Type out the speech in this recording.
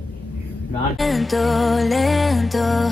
Lento, lento.